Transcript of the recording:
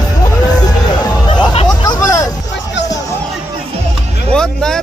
Вот на.